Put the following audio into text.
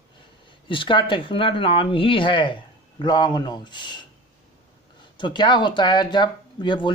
इसका टेक्निकल नाम ही है लॉन्ग नोज। तो क्या होता है, जब ये।